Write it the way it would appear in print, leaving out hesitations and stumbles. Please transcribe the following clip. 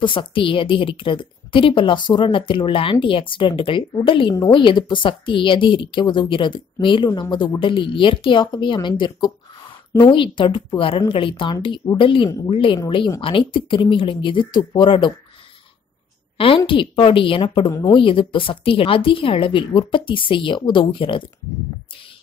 சக்தியை அதிகரிக்கிறது. திரிபலா சூரணத்தில் உள்ள ஆன்டி ஆக்சிடென்ட்கள் உடலின் நோய் எதிர்ப்பு சக்தியை அதிகரிக்க உதவுகிறது. மேலும் நமது உடலில் இயற்கையாகவே அமைந்திருக்கும் நோய் தடுப்பு அரண்களை தாண்டி உடலின் உள்ளே நுழையும் அனைத்து கிருமிகளையும் எதிர்த்து போராடும் ஆன்டிபாடி எனப்படும் நோய் எதிர்ப்பு சக்திகள் அதிக அளவில் உற்பத்தி செய்ய உதவுகிறது.